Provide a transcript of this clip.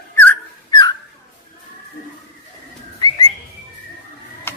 (no speech)